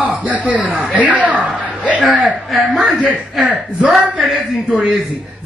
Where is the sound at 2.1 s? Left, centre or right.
Right.